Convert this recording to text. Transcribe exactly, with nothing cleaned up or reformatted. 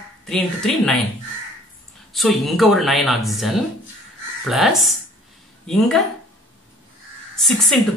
Three into three nine. So இங்கே ஒரு nine oxygen plus இங்கே six into.